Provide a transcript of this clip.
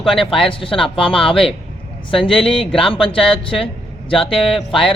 તાલુકાને fire station આપવામાં આવે. સંજેલી ગ્રામ પંચાયત છે, જાતે ફાયર.